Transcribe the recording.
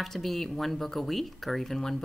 To be one book a week or even one book.